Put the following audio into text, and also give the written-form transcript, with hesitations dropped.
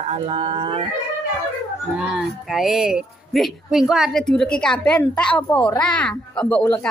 Allah. Nah, kae. Wih, kuwi engko arep diureki kabeh entek apa ora? Kok mbok ulek.